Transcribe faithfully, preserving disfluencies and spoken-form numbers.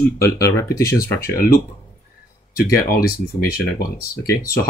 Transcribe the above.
a, a repetition structure, a loop, to get all this information at once. Okay, so